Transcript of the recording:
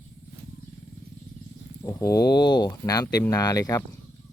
โอ้โห น้ำเต็มนาเลยครับ